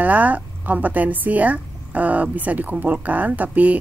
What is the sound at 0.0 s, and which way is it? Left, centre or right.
Speech, centre.